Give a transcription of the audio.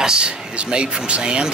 Is made from sand.